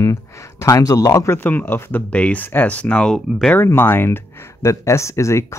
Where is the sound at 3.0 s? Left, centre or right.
Centre.